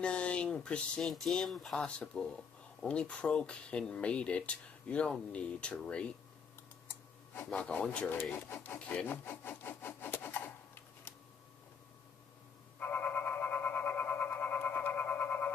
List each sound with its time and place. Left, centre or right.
0.0 s speech: centre
1.0 s speech: centre
7.4 s speech: centre
8.5 s rub: left
12.7 s a sound: left